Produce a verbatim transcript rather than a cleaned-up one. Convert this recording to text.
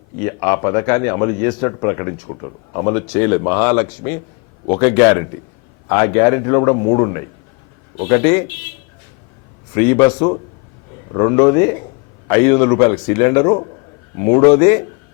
ఈ ఆ పథకాన్ని అమలు చేసినట్టు ప్రకటించుకుంటారు, అమలు చేయలేదు. మహాలక్ష్మి ఒక గ్యారంటీ. ఆ గ్యారంటీలో కూడా మూడు ఉన్నాయి. ఒకటి ఫ్రీ బస్సు, రెండోది ఐదు వందల రూపాయలకు సిలిండరు, మూడోది.